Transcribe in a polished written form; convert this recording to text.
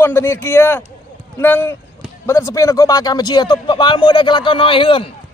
ពន្ធនាគារនិងបណ្ឌិតសភានគរបាលកម្ពុជាទប់បាល់មួយដែលកីឡាករណយហឿន។